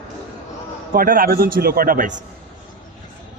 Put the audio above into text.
কয়টার আবেদন ছিল, কয়টা পাইছে?